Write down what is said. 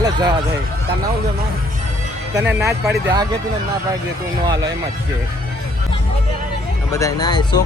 જવા જાય તાર ના છે માં તને ના જ પાડી દે, આગેથી ના પાડી દે, તું નો હાલો એમ જ કે. બધા ના.